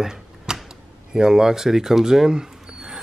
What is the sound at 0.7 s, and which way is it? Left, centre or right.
Speech, centre.